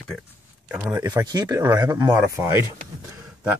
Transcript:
If I keep it, I'm going to have it modified. That